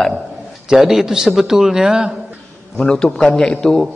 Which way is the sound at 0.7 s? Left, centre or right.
Centre.